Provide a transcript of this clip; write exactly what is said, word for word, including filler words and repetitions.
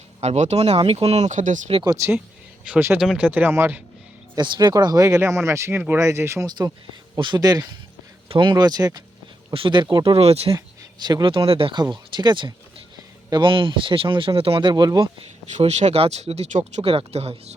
আর বর্তমানে আমি কোন অনুখাদ্য স্প্রে করছি সরিষার জমির ক্ষেত্রে, আমার স্প্রে করা হয়ে গেলে আমার মেশিনের গোড়ায় যে সমস্ত ওষুধের ঠোং রয়েছে, ওষুধের কোটো রয়েছে, সেগুলো তোমাদের দেখাবো, ঠিক আছে? এবং সেই সঙ্গে সঙ্গে তোমাদের বলবো, সরিষা গাছ যদি চকচকে রাখতে হয়।